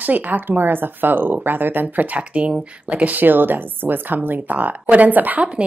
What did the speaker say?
Actually act more as a foe rather than protecting like a shield, as was commonly thought. What ends up happening